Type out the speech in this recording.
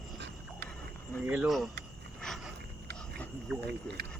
Yellow.